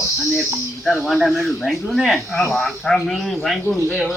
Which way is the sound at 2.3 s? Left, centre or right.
Centre.